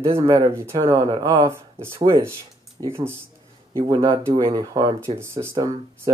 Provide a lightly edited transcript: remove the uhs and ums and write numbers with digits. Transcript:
It doesn't matter if you turn on and off the switch, you will not do any harm to the system.